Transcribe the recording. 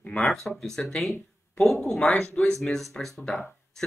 Março, abril. Você tem pouco mais de 2 meses para estudar. Você